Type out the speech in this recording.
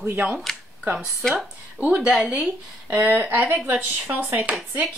Brouillon, comme ça, ou d'aller avec votre chiffon synthétique.